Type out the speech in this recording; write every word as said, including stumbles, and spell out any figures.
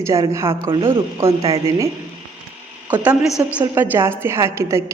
ಜಾರ್ಗೆ ಹಾಕ್ಕೊಂಡು ರುಬ್ಕೊತಾ ಇದ್ದೀನಿ. ಕೊತ್ತಂಬರಿ ಸೊಪ್ಪು ಸ್ವಲ್ಪ ಜಾಸ್ತಿ ಹಾಕಿದ್ದಕ್ಕೆ.